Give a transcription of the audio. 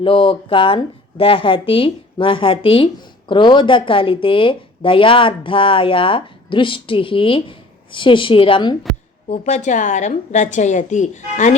లోకాన్ దహతి మహతి క్రోధకలితే దయార్ధాయ దృష్టి శిశిరం ఉపచారం రచయతి అని.